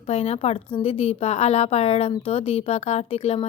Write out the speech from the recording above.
పైన పడుతుంది దీప. అలా పడడంతో దీప కార్తీక్ల.